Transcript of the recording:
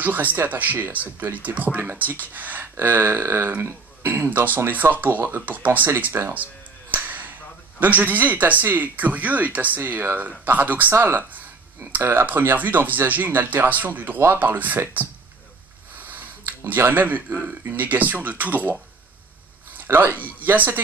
Toujours resté attaché à cette dualité problématique dans son effort pour penser l'expérience. Donc je disais, il est assez curieux, il est assez paradoxal, à première vue, d'envisager une altération du droit par le fait. On dirait même une négation de tout droit. Alors, il y a cette